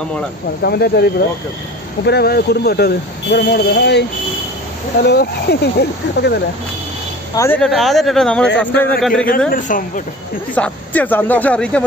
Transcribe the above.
മോളാണ്. കമന്റായിട്ട് അറിയപ്പെടും. മുപ്പരെ കുടുംബം കേട്ടത് ഇവരെ മോളത്. Hi, hello, okay തന്നെ. ആദ്യമായിട്ടാ നമ്മൾ സബ്സ്ക്രൈബിനെ കണ്ടിരിക്കുന്നത്. സത്യം സന്തോഷം അറിയിക്കാൻ.